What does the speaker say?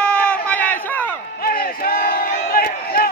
Maya so.